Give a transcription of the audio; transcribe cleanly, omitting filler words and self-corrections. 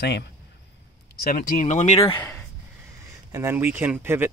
Same. 17 millimeter, and then we can pivot.